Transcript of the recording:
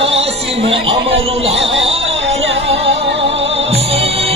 అమరులారా.